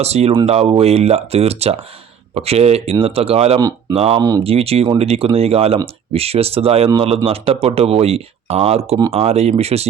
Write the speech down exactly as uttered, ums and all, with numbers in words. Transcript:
വിശ്വാസിയിലുണ്ടാവുകയില്ല തീർച്ച. പക്ഷേ ഇന്നത്തെ കാലം, നാം ജീവിച്ചു കൊണ്ടിരിക്കുന്ന ഈ കാലം, വിശ്വസ്തത എന്നുള്ളത് നഷ്ടപ്പെട്ടു പോയി. ആർക്കും ആരെയും വിശ്വസി.